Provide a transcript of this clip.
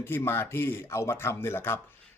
ที่มาที่เอามาทำนี่แหละครับ